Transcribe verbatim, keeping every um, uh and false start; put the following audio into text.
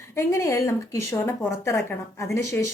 എങ്ങനെയായാലും നമുക്ക് കിഷോറിനെ പുറത്തിറക്കണം. അതിനുശേഷം.